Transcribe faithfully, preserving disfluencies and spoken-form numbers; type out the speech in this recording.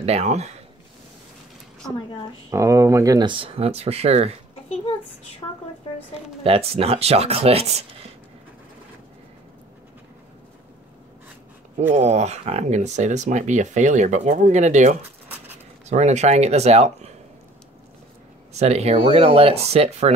Down. Oh my gosh. Oh my goodness, that's for sure. I think that's chocolate for a second, but it's That's not actually no. chocolate. Oh, I'm gonna say this might be a failure, but what we're gonna do is we're gonna try and get this out. Set it here. We're gonna let it sit for an